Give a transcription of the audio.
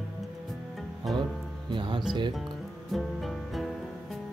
और यहाँ से एक।